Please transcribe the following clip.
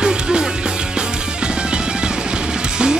You do it.